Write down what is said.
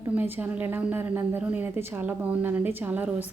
To my channel. ఎలా ఉన్నారండి అందరూ? నేనైతే చాలా బాగున్నానండి. చాలా రోజు.